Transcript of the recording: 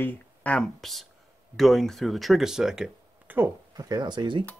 amps going through the trigger circuit. Cool. Okay, that's easy.